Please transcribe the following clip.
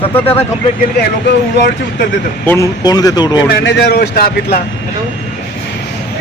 सतत त्यांना कंप्लेंट केली का हे लोक उडवाउडीची उत्तर देतात. कोण कोण देतो उडवाउडवी? मॅनेजर व स्टाफ इथला.